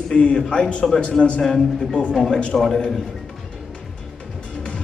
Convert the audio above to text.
The heights of excellence and they perform extraordinarily.